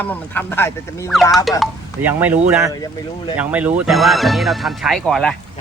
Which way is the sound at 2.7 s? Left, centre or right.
Centre.